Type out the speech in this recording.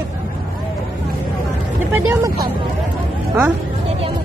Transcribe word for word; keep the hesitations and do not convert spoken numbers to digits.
Di pwede ako mag-tablet. Ha? Pwede ako.